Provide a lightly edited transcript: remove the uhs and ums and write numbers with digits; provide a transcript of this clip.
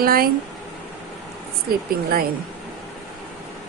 Line, sleeping line.